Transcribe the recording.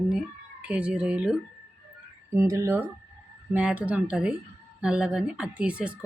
KG రొయ్యలు. ఇందులో మేతది ఉంటుంది నల్లగాని, అది తీసేసుకో.